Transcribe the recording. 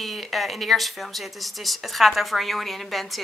Die in de eerste film zit. Dus het gaat over een jongen die in een band zit.